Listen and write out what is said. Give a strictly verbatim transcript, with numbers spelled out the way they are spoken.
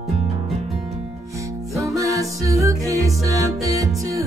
Throw my suitcase out there to.